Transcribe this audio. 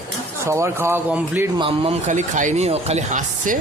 সবার খাওয়া কমপ্লিট, মাম্মাম খালি খায়নি, ও খালি হাসছে।